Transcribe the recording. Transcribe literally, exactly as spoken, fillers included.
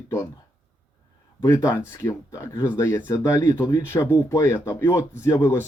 Літон британським, так же здається, да, Літон, він ще був поетом. І от з'явилось.